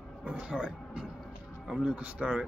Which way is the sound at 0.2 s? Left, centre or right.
Right.